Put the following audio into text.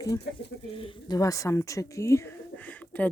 Dwa samczyki. Te